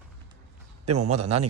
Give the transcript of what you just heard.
でもまだ何